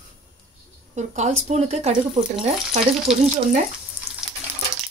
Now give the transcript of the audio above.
ஒரு 1/4 ஸ்பூனுக்கு கடுகு போட்டுருங்க. கடுகு பொரிஞ்ச உடனே